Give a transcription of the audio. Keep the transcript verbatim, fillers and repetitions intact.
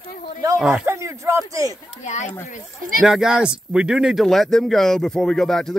No, last time you dropped it. Yeah, I threw it. Now, guys, we do need to let them go before we go back to the